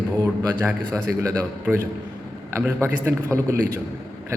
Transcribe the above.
Vote বা যা কিছু আছে এগুলো দেওয়া প্রয়োজন। আমরা পাকিস্তানকে ফলো করলেই চলবে। খালি।